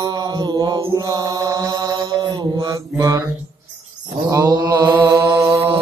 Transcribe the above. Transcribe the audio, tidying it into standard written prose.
Allahu Akbar. Allah.